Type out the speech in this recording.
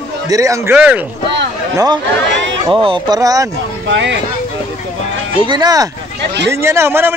Diri ang girl. No? Oh, paraan. Sige na. Linya na, mana.